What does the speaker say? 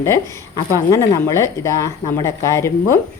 അപ്പോൾ അങ്ങനെ നമ്മൾ ഇതാ നമ്മുടെ കരിമ്പും.